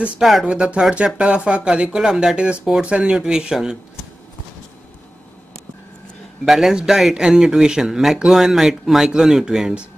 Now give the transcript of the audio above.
Start with the third chapter of our curriculum, that is sports and nutrition. Balanced diet and nutrition, macro and micronutrients.